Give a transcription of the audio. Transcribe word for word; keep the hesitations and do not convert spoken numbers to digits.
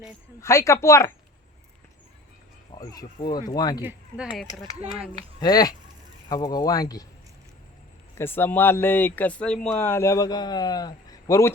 हाय का पोर? आयुष्यपत वांगी. दहा एकरातले वांगे. हे हा बघा वांगी, कसा माल आहे, कसा माल आहे बघा. वर.